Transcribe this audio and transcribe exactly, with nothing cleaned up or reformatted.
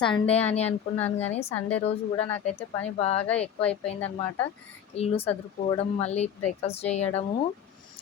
Sunday అని అనుకున్నాను కానీ సండే రోజు కూడా నాకైతే పని బాగా ఎక్కువ అయిపోయింది అనమాట. ఇల్లు సదురుకోవడం, మళ్ళీ బ్రేక్ఫాస్ట్ చేయడము.